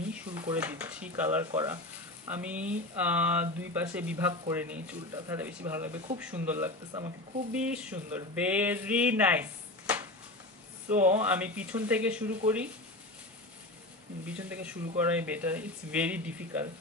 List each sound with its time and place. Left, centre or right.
0.3 s speech: centre
10.9 s speech: right
11.1 s speech: centre
14.2 s speech: centre